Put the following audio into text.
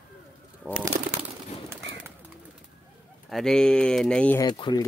और अरे नहीं है, खुल।